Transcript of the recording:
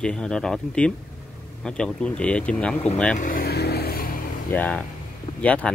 Chị hơi đỏ đỏ tím tím. Nó cho cô chú anh chị chiêm ngắm cùng em. Và giá thành.